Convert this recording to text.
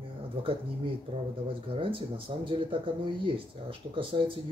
Адвокат не имеет права давать гарантии, на самом деле так оно и есть. А что касается